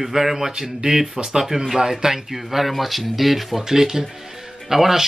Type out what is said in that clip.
You very much indeed for stopping by. Thank you very much indeed for clicking. I want to